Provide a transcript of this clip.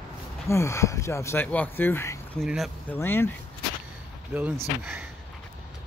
Oh, job site walkthrough, cleaning up the land, building some